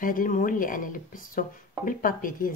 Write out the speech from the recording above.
هذا ال moule اللي أنا لبسته بال papier ديال.